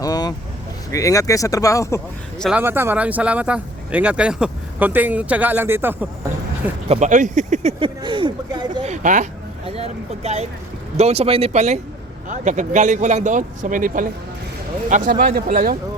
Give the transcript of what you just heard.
Oo. Sige, ingat kayo sa trabaho. Salamat ha, maraming salamat ha. Ingat kayo. Konting tiyaga lang dito. Kaba, uy. Pagkain, sir? Ha? Ano ang pagkain? Doon sa may Nepal eh. Galing ko lang doon sa may Nepal eh. Ah, kasama niyo pala yun?